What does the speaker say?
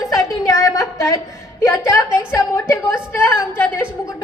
साठी न्याय मागतायत. याच्यापेक्षा मोठी गोष्ट आमच्या देशमुख.